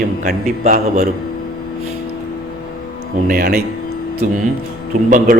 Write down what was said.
கண்டிப்பாக வரும். உன்னை அனைத்தும் துன்பங்களோடும்.